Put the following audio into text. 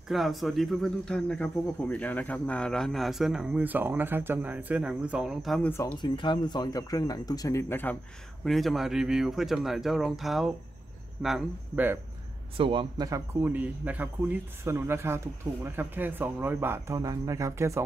กราบสวัสดีเพื่อนๆทุกท่านนะครับพบกับผมอีกแล้วนะครับนาร้านนาเสื้อหนังมือสองนะครับจำหน่ายเสื้อหนังมือสองรองเท้ามือสองสินค้ามือสองกับเครื่องหนังทุกชนิดนะครับวันนี้จะมารีวิวเพื่อจำหน่ายเจ้ารองเท้า หนังแบบสวมนะครับคู่นี้นะครับคู่นี้สนนราคาถูกๆนะครับแค่200 บาทเท่านั้นนะครับแค่